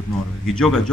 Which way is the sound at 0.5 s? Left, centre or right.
Centre.